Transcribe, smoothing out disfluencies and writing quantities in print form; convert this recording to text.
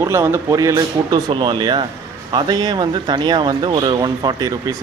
ஊரில் வந்து பொரியல் கூட்டு சொல்லுவோம் இல்லையா, அதையே வந்து தனியாக வந்து ஒரு 140 ருபீஸ்.